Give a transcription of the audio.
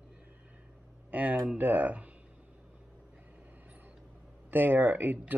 And they are a